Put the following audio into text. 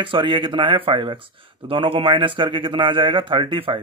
और ये कितना है 5x, तो दोनों को माइनस करके कितना आ जाएगा 35।